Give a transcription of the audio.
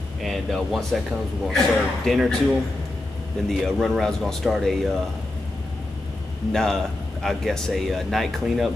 And once that comes, we're going to serve dinner to them. Then the Runaround's going to start a I guess a night cleanup.